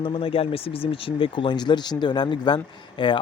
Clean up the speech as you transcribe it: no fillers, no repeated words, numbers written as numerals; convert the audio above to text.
Anlamına gelmesi bizim için ve kullanıcılar için de önemli güven.